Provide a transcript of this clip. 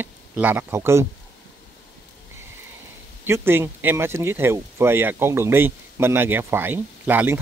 là đất thổ cư. Trước tiên em xin giới thiệu về con đường đi. Mình ghé phải là liên.